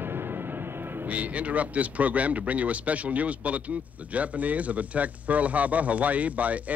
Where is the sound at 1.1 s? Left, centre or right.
Right.